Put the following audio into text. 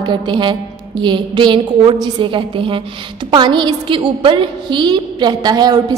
करते हैं, ये रेन कोट जिसे कहते हैं। तो पानी इसके ऊपर ही रहता है और फिर।